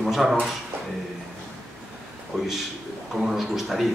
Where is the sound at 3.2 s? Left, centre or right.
Centre.